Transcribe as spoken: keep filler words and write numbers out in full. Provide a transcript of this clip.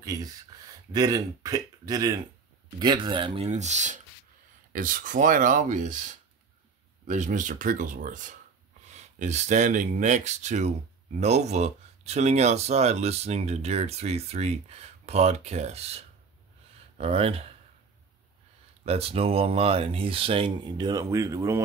Didn't didn't get that. I mean, it's it's quite obvious. There's Mister Pigglesworth is standing next to Nova, chilling outside, listening to Jared three three podcast. All right. That's Nova Online, and he's saying, you know, we, we don't want.